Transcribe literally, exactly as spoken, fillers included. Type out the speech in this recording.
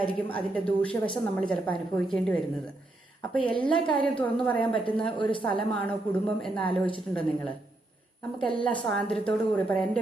ആയിരിക്കും അതിന്റെ ദൂഷ്യവശം നമ്മൾ ചിലപ്പോൾ അനുഭവിക്കേണ്ടി വരുന്നത്. അപ്പോൾ എല്ലാ കാര്യവും തുറന്നു പറയാൻ പറ്റുന്ന ഒരു സ്ഥലമാണോ കുടുംബം എന്ന് ആലോചിച്ചിട്ടുണ്ടോ നിങ്ങൾ? നമുക്കെല്ലാം സ്വാതന്ത്ര്യത്തോടു കൂടി പറയാം. എന്റെ.